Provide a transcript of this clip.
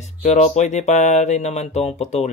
Pero pwede pa rin naman tong putulin.